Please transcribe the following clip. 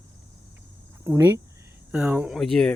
উনি ওই যে।